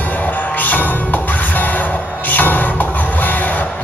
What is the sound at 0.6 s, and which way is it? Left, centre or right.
Music, left.